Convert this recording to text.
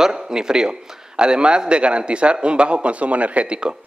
Ni frío, además de garantizar un bajo consumo energético.